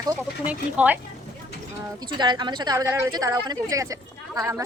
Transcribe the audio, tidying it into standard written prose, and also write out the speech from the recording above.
দেখো কতক্ষণে কি হয়। কিছু যারা আমাদের সাথে আরো যারা রয়েছে তারা ওখানে পৌঁছে গেছে, আর আমরা।